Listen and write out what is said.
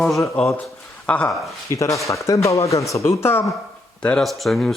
Może od... Aha, i teraz tak, ten bałagan, co był tam, teraz przeniósł.